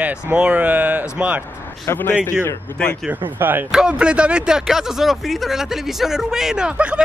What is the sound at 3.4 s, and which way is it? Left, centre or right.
Speech, right.